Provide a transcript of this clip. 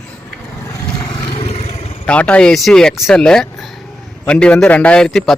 Tata ace XL வண்டி வந்து 2010.